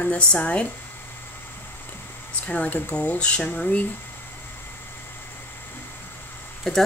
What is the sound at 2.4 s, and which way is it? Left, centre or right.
Speech, left.